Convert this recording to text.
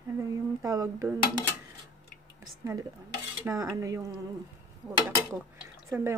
Ano yung tawag dun? Mas na ano yung utak ko. Saan ba yung